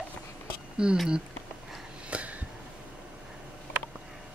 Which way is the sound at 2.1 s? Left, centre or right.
Right.